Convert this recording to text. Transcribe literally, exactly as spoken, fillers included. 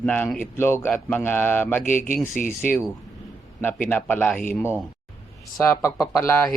Ng itlog at mga magiging sisiw na pinapalahi mo. Sa pagpapalahi.